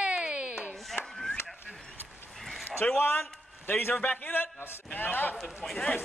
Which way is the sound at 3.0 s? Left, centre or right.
Left.